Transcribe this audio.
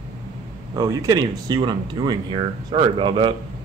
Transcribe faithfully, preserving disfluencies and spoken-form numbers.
Oh, you can't even see what I'm doing here. Sorry about that.